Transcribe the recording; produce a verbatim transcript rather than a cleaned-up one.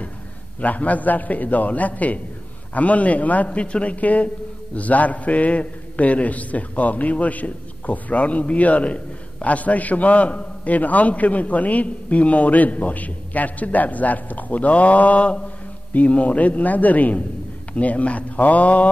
رحمت ظرف عدالته، اما نعمت می‌تونه که ظرف غیر استحقاقی باشه، کفران بیاره و اصلا شما انعام که می‌کنید بی‌مورد باشه، گرچه در ظرف خدا بی‌مورد نداریم. نعمت ها.